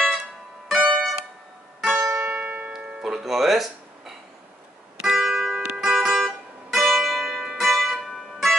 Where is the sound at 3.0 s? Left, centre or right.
Centre.